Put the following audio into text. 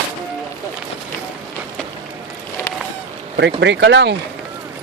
Break break ka lang.